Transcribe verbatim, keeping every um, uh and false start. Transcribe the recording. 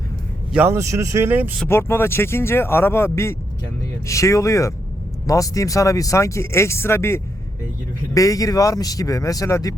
Yalnız şunu söyleyeyim. Sport moda çekince araba bir Kendi geliyor. şey oluyor. Nasıl diyeyim sana, bir sanki ekstra bir Beygir veriyor. Beygir varmış gibi. Mesela dip.